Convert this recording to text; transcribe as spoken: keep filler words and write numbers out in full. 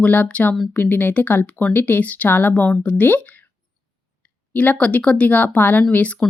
గులాబ్ జామున్ పిండిని అయితే కలుపుకోండి, టేస్ట్ చాలా బాగుంటుంది. ఇలా కొద్ది కొద్దిగా పాలను వేసుకుంటూ.